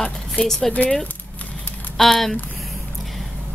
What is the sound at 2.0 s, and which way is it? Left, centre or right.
Speech, centre.